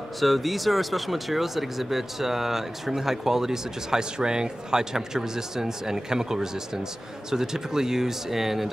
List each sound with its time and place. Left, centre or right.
0.2 s speech: centre